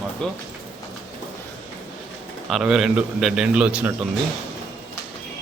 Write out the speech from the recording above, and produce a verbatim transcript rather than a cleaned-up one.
మాకు అరవై రెండు డెడ్ ఎండ్లో వచ్చినట్టుంది.